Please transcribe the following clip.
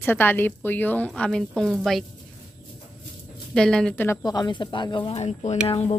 Sa tali po yung amin pong bike. Dahil nandito na po kami sa pagawaan po ng